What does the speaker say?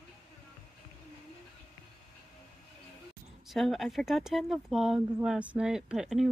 So I forgot to end the vlog last night, but anyway.